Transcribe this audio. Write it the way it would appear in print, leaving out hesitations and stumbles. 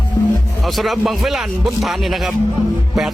เอาสำหรับบั้งไฟล้านบนฐานนี่นะครับ